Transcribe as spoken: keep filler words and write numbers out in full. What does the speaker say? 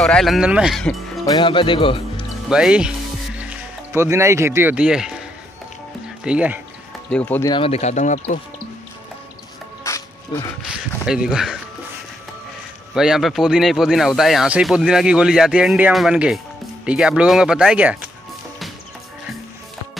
हो रहा है लंदन में। और यहाँ पे देखो भाई पुदीना की खेती होती है, ठीक है। देखो पुदीना मैं दिखाता हूँ आपको, भाई देखो भाई यहाँ पे पुदीना ही पुदीना होता है, यहाँ से ही पुदीना की गोली जाती है इंडिया में बन के, ठीक है। आप लोगों को पता है क्या?